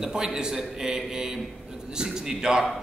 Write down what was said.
The point is that the scene's nae dark.